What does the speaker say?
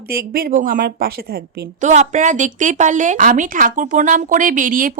দেখবেন এবং আমার পাশে থাকবেন। তো আপনারা দেখতেই পারলেন আমি ঠাকুর প্রণাম করে বেরিয়ে।